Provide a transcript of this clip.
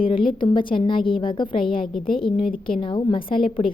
ಈರುಳ್ಳಿ ತುಂಬ ಚೆನ್ನಾಗಿ ಇವಾಗ ಫ್ರೈ ಆಗಿದೆ. ಇನ್ನು ಇದಕ್ಕೆ ನಾವು ಮಸಾಲೆ ಪುಡಿ.